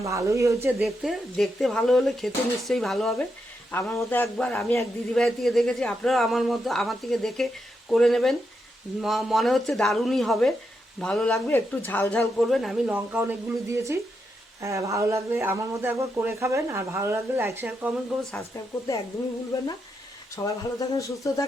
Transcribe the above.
ভালোই হয়েছে দেখতে, দেখতে ভালো হলে খেতে নিশ্চয়ই ভালো হবে। আমার মতো একবার আমি এক দিদিভাইয়ের থেকে দেখেছি, আপনারাও আমার মতো আমার থেকে দেখে করে নেবেন। মনে হচ্ছে দারুণই হবে, ভালো লাগবে। একটু ঝাল ঝাল করবেন, আমি লঙ্কা অনেকগুলো দিয়েছি। ভালো লাগলে আমার মতো একবার করে খাবেন। আর ভালো লাগলে like, share, comment করবেন, সাবস্ক্রাইব করতে একদমই ভুলবেন না। সবাই ভালো থাকেন, সুস্থ থাকেন।